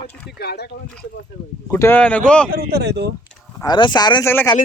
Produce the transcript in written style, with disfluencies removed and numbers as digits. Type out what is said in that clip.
कुठं नको. उतर आहे तो. अरे सारण सगळं खाली.